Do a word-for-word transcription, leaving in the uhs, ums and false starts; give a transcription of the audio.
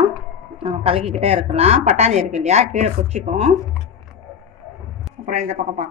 நம்ம கலக்கிக்கிட்டே இருக்கலாம். பட்டாணி இருக்கு இல்லையா, கீழே பிடிச்சிக்கும். அப்புறம் இந்த பக்கம் பார்க்கலாம்.